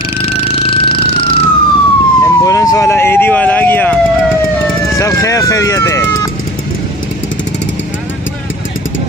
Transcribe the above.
Ambulance वाला एदी वाला आ गया, सब खैर खैरियत है।